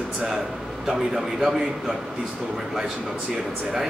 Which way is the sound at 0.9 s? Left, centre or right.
Centre.